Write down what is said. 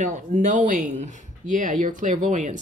Knowing, yeah, you're clairvoyant.